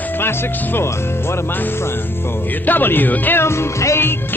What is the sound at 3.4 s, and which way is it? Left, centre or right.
Music, left.